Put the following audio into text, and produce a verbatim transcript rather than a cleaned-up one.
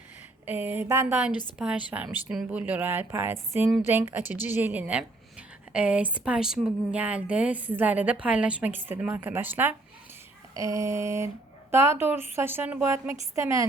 Ee, ben daha önce sipariş vermiştim bu L'Oreal Paris'in renk açıcı jelini. Ee, siparişim bugün geldi. Sizlerle de paylaşmak istedim arkadaşlar. Ee, daha doğrusu saçlarını boyatmak istemeyen